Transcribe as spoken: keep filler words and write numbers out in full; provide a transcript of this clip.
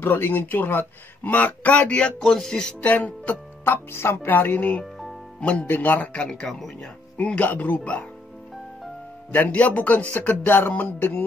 Ingin curhat, maka dia konsisten tetap sampai hari ini mendengarkan kamunya, enggak berubah. Dan dia bukan sekedar mendengar.